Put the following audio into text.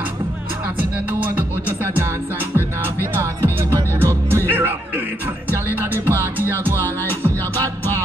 I said, no, no, just a dance and you know fi ask me for the rum do it. The rum do it. Girl inna the party, I go on like she a bad.